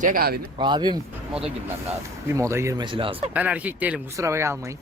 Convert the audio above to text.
Çek abini. Abim Moda girmem lazım. Bir moda girmesi lazım. Ben erkek değilim, kusura bakmayın.